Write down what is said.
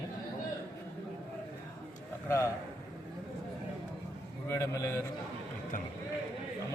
అక్కడ గుడివాడ ఎమ్మెల్యే గారు.